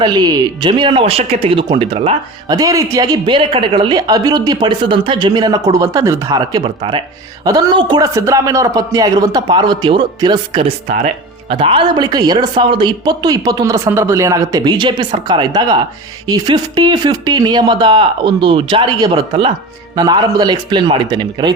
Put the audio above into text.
ಅಲ್ಲಿ ಜಮೀನನ್ನು ವಶಕ್ಕೆ ತೆಗೆದುಕೊಂಡಿದ್ರಲ್ಲ, ಅದೇ ರೀತಿಯಾಗಿ ಬೇರೆ ಕಡೆಗಳಲ್ಲಿ ಅಭಿವೃದ್ಧಿ ಪಡಿಸದಂಥ ಜಮೀನನ್ನು ಕೊಡುವಂಥ ನಿರ್ಧಾರಕ್ಕೆ ಬರ್ತಾರೆ. ಅದನ್ನೂ ಕೂಡ ಸಿದ್ದರಾಮಯ್ಯನವರ ಪತ್ನಿಯಾಗಿರುವಂಥ ಪಾರ್ವತಿಯವರು ತಿರಸ್ಕರಿಸ್ತಾರೆ. ಅದಾದ ಬಳಿಕ 2020-21ರ ಸಂದರ್ಭದಲ್ಲಿ ಏನಾಗುತ್ತೆ, ಬಿಜೆಪಿ ಸರ್ಕಾರ ಇದ್ದಾಗ ಈ 50-50 ನಿಯಮದ ಒಂದು ಜಾರಿಗೆ ಬರುತ್ತಲ್ಲ, ನಾನು ಆರಂಭದಲ್ಲಿ ಎಕ್ಸ್ಪ್ಲೇನ್ ಮಾಡಿದ್ದೆ ನಿಮಗೆ.